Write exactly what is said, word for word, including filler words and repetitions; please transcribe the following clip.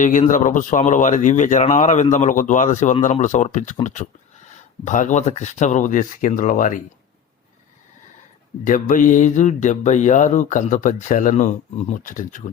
యోగేంద్ర ప్రభుస్వాముల వారి దివ్య చరణార విందములకు ద్వాదశి వందనములు సమర్పించుకునొచ్చు. భాగవత కృష్ణ ప్రభు దేశికేంద్రుల వారి డెబ్బై ఐదు డెబ్బై ఆరు కంద పద్యాలను ముచ్చటించుకు.